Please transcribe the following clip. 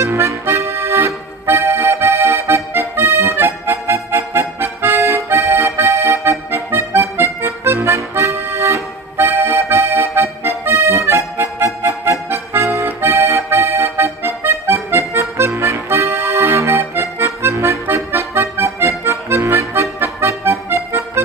(no speech)